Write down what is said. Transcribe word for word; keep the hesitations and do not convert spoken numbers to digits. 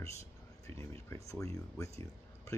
If you need me to pray for you, with you, please.